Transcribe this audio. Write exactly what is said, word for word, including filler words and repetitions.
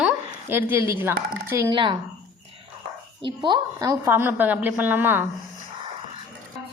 எடுத்து எழுதிக்கலாம், சரிங்களா? இப்போது நம்ம ஃபார்முலா பாருங்க, அப்ளை பண்ணலாமா?